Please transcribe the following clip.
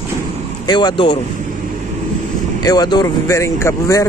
Eu adoro. Eu adoro viver em Cabo Verde.